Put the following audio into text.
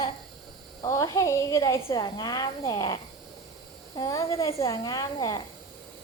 โอ้ย คือได้เสื้องามแท้ เออ คือได้เสื้องามแท้